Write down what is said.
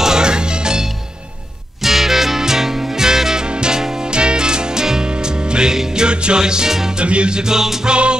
Make your choice, the musical pro.